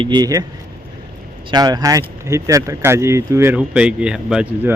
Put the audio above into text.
ગઈ છે. 60-70% જેવી તુવેર હુકાઈ ગઈ છે બાજુ. જો.